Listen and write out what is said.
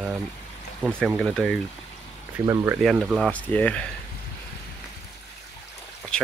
One thing I'm going to do, if you remember at the end of last year, I